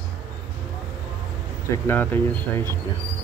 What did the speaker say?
Check natin yung size niya.